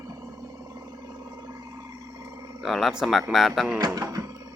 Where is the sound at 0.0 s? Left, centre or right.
Right.